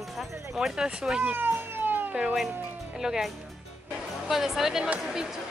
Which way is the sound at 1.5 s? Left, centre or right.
Right.